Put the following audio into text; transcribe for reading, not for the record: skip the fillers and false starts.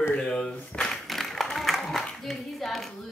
Weirdos. Dude, he's absolutely.